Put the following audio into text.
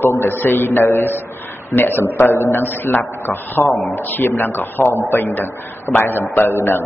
ពុងតែស៊ីនៅអ្នកសំពៅនឹងស្លាប់ក្រហមឈាមឡើងក្រហមពេញទាំងក្បែរសំពៅនឹង។